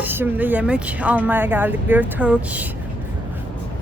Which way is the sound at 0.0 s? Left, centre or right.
Centre.